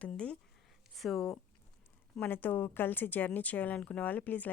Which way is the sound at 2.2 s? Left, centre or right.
Left.